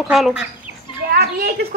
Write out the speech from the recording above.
खा लो। आप ये किसको?